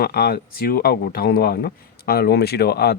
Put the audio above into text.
အား0အောက်ကိုဒေါင်းသွားနော်အားလုံးမရှိတော့အား။